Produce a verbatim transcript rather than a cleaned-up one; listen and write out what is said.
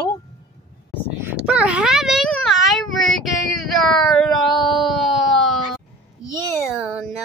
For having my freaking shirt on. You know.